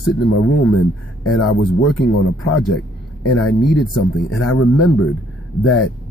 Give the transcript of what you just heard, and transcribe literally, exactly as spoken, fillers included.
Sitting in my room and, and I was working on a project and I needed something, and I remembered that.